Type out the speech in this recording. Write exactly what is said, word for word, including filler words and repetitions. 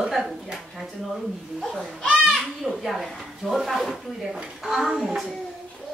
သပ်ကိုပြဒါကျွန်တော်တို့ညီလေးထွက်လာပြီလို့ပြလိုက်အောင်ယောသပ်ကိုတွေ့တဲ့အခါအားငိုချင်။